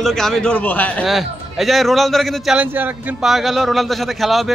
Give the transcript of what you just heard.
আমি ধরবো। হ্যাঁ, এই যে রোনালদোর কিন্তু চ্যালেঞ্জ আর একদিন পাওয়া গেল, রোনালদোর সাথে খেলা হবে।